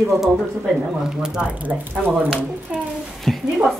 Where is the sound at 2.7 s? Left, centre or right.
Centre.